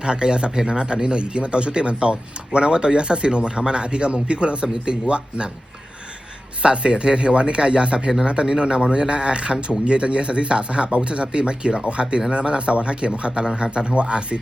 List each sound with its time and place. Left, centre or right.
0.0 s speech: right
6.6 s speech: right
13.7 s speech: right